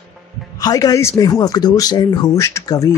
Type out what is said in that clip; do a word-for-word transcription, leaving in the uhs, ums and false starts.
Hi guys, मैं हूं आपके दोस्त एंड होस्ट कवि।